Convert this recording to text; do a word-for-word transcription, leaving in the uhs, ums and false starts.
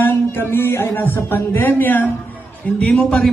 Kami ay nasa pandemya, hindi mo pa rin.